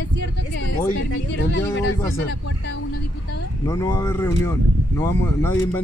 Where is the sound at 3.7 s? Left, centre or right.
Centre.